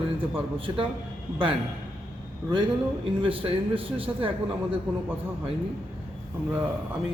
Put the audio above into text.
নিতে পারবো, সেটা ব্যান্ড। রয়ে গেল ইনভেস্টারের সাথে এখন আমাদের কোনো কথা হয়নি। আমি।